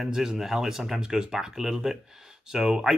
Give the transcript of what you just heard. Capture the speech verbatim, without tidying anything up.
Lenses and the helmet sometimes goes back a little bit. So I